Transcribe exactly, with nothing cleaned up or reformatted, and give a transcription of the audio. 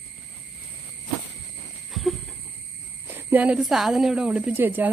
ഞാനൊരു സാധനം ഇവിടെ ഒളിപ്പിച്ച് വെച്ചാൽ.